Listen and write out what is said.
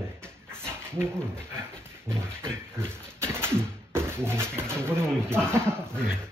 もう来るね。お前、グー。お、どこでも見てる。